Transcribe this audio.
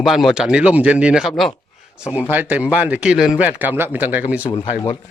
บ้านหมอจันนี่ร่มเย็นดีนะครับเนาะ สมุนไพรเต็มบ้าน ตะกี้เดินแวดกำละ มีตังใดก็มีสมุนไพรหมด